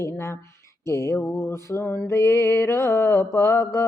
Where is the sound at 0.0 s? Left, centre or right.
Left.